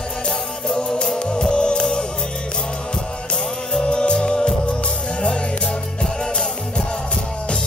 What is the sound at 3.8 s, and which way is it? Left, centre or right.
Music, left.